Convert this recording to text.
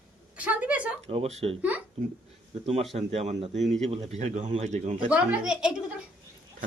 শান্তি পেয়েছো? অবশ্যই। তোমার শান্তি, আমার না। তুমি নিজে বললে বিশাল গরম লাগছে, গরম। গরম লাগছে এইটুকু।